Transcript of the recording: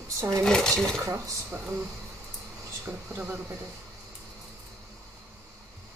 Sorry I'm reaching across, but I'm just going to put a little bit of